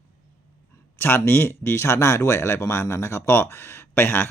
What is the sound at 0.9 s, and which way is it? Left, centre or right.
Speech, left.